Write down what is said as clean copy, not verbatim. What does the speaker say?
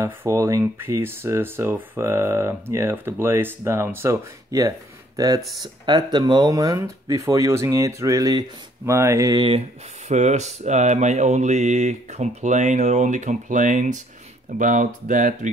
falling pieces of the blaze down. So yeah, that's at the moment, before using it, really my first, my only complaint or only complaints about that.